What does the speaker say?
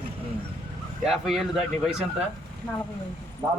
50 ఏళ్ళు దాటి నీ వయసు ఎంత? 45.